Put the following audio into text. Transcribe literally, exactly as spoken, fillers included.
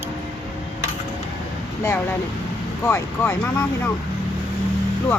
แล้วแล้วเนี่ยก้อยก้อยมามาพี่น้อง ลวก